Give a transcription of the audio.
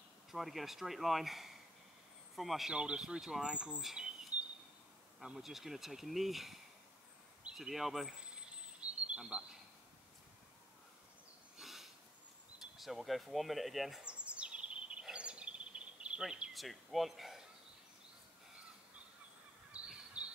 Try to get a straight line from our shoulder through to our ankles, and we're just going to take a knee to the elbow and back. So we'll go for 1 minute again. 3, 2, 1.